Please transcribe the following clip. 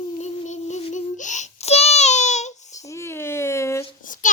Cheese. Cheers.